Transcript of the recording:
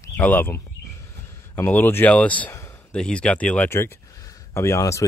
I love them. I'm a little jealous that he's got the electric. I'll be honest with